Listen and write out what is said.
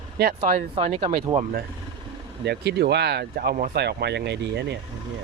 เนี่ยซอยนี้ก็ไม่ท่วมนะ เดี๋ยวคิดอยู่ว่าจะเอามอเตอร์ไซค์ออกมายังไงดีนะเนี่ย